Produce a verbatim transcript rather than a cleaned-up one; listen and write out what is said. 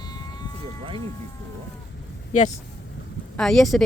It was raining before, right? Yes, uh, yesterday.